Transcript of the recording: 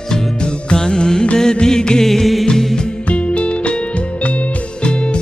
සුදු කන්ද දිගේ.